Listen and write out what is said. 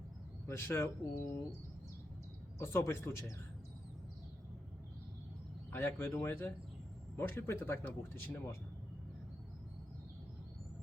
Лише у особых случаях. А як вы думаєте, мож ліпити так на бухті чи не можна?